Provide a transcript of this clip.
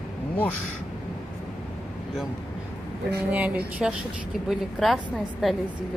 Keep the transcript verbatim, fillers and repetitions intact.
Мош. Прям. Поменяли чашечки, были красные, стали зеленые.